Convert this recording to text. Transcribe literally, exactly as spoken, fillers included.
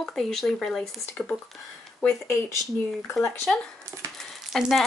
They usually release a sticker book with each new collection. And then